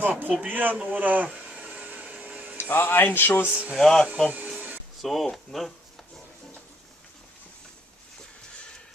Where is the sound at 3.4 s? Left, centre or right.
Right.